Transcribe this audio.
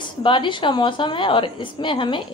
बारिश का मौसम है और इसमें हमें।